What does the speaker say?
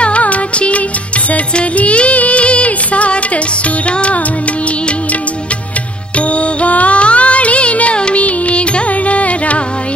सजली सात सुरानी. ओवाळीन मी गणरायाची.